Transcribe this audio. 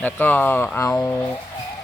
แล้วก็เอา